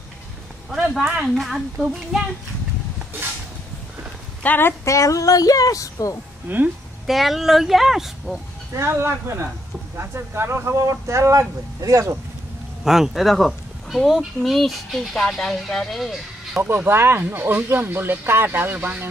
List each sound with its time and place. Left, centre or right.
1.2 s speech: centre
4.4 s a woman's voice: left
4.8 s a woman's voice: left
6.5 s speech: right
7.1 s speech: centre
8.7 s speech: right
12.8 s speech: centre
16.6 s speech: right